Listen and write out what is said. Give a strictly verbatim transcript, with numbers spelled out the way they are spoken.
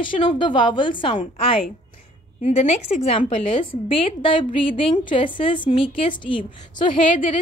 Of the vowel sound I. The next example is bathe thy breathing tresses meekest Eve. So here there is